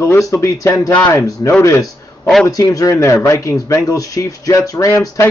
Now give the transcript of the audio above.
The list will be 10 times. Notice all the teams are in there. Vikings, Bengals, Chiefs, Jets, Rams, Titans.